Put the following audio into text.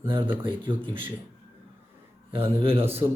Nerede kayıt? Yok ki bir şey. Yani velhasıl.